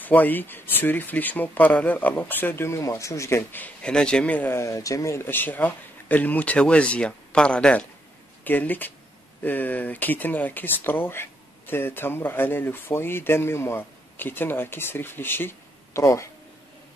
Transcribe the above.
Foyer se réfléchissement parallèle à l'axe de miroir. شوف واش قال هنا، جميع الأشعة المتوازية parallèles، قال لك كي تنعكس تروح تمر على le foyer d'un miroir، كي تنعكس réfléchie تروح.